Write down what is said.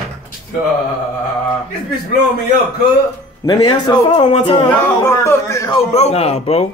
This bitch blowing me up, cuz. Let me answer the phone one time. No, bro, fuck that hoe, bro. Nah, bro.